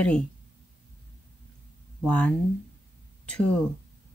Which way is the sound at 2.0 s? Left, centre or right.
Centre.